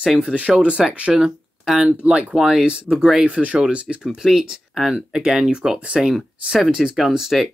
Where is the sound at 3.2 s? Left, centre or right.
Right.